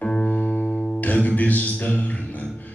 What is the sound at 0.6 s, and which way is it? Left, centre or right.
Music, centre.